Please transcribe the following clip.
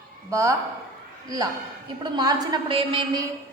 బ ల. ఇప్పుడు మార్చినప్పుడు ఏమైంది?